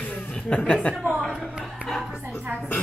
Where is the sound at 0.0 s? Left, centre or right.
Left.